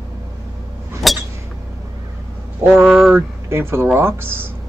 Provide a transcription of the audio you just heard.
Or aim for the rocks.